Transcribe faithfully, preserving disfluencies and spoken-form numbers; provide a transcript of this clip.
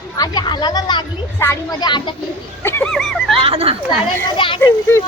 अशी हालायला लागली, साडीमध्ये अटकली ती, साडीमध्ये अटकली.